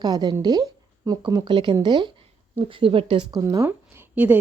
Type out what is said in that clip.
కాదండి, ముక్క ముక్కల కిందే మిక్సీ పట్టేసుకుందాం. ఇది.